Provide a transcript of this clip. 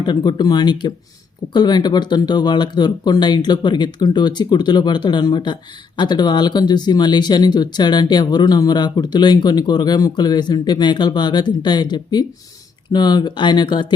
Mutton కొట్టు మాణిక్యం. కుక్కలు వెంటపడుతుంతో వాళ్ళకి దొరకకుండా ఇంట్లోకి పరిగెత్తుకుంటూ వచ్చి కుర్తులో పడతాడనమాట. అతడు వాలకం చూసి మలేషియా నుంచి వచ్చాడంటే ఎవరూ నమ్మరు. ఆ కుర్తులో ఇంకొన్ని కూరగాయ ముక్కలు వేసి ఉంటే మేకలు బాగా తింటాయని చెప్పి ఆయన.